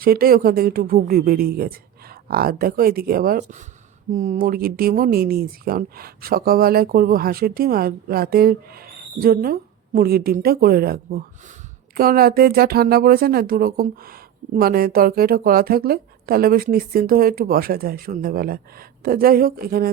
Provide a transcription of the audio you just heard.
সেটাই ওখান থেকে একটু ভুবড়ি বেরিয়ে গেছে। আর দেখো এদিকে আবার মুরগির ডিমও নিয়ে নিয়েছি, কারণ সকালবেলায় করবো হাঁসের ডিম আর রাতের জন্য মুরগির ডিমটা করে রাখবো। কারণ রাতে যা ঠান্ডা পড়েছে না, দুরকম মানে তরকারিটা করা থাকলে তাহলে বেশ নিশ্চিন্ত হয়ে একটু বসা যায় সন্ধ্যাবেলায়। তো যাই হোক, এখানে।